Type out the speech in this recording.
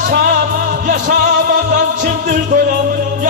Yaşamadan kimdir doyan?